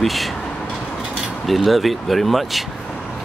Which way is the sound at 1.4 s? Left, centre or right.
Centre.